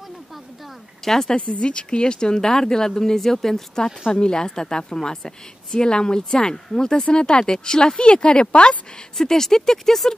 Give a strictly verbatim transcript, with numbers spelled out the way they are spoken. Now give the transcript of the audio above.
Și asta se zice că ești un dar de la Dumnezeu pentru toată familia asta ta frumoasă. Ție la mulți ani, multă sănătate și la fiecare pas să te aștepte câte surpriză.